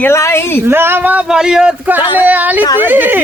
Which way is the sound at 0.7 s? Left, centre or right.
Right.